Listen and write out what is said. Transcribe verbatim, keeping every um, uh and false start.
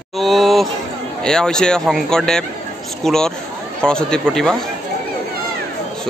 তো এয়া হৈছে শংকৰদেৱ স্কুলৰ সৰস্বতী প্ৰতিমা।